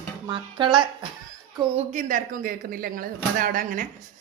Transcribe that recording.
മക്കളെ കൂക്കിയും തിരക്കും കേൾക്കുന്നില്ല നിങ്ങൾ. അപ്പോൾ അതവിടെ അങ്ങനെ.